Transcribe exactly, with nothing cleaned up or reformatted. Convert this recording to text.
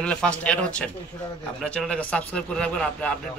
চ্যানেলে first add হচ্ছেন, আপনার চ্যানেলটাকে সাবস্ক্রাইব করে রাখবেন, আপনি আপডেট।